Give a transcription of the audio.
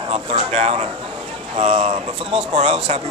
On third down, and but for the most part, I was happy.